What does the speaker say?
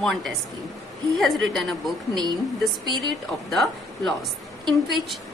Montesquieu. He has written a book named The Spirit of the Laws, in which